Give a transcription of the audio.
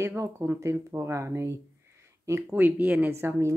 Contemporanei, in cui viene esaminato.